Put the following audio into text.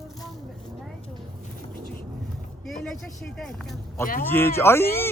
Neydi o? Küçük küçük. Yeyiləcək şey değil. Abi yiyece. Ay.